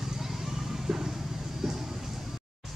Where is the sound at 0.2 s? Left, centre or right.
Centre.